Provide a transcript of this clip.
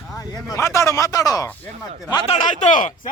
ಮಾತಾಡು, ಮಾತಾಡು, ಮಾತಾಡಾಯ್ತು.